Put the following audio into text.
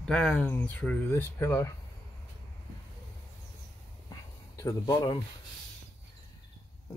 Down through this pillar to the bottom. And